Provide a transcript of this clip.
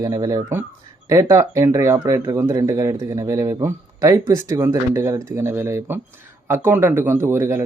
வேலைவாய்ப்பும், data entry ஆப்ரேட்டருக்கு வந்து ரெண்டு காலி இடத்துக்கான வேலைவாய்ப்பும், டைப்பிஸ்ட்டுக்கு வந்து ரெண்டு காலி இடத்துக்கான வேலைவாய்ப்பும், அக்கௌண்டண்ட்டுக்கு வந்து ஒரு காலி.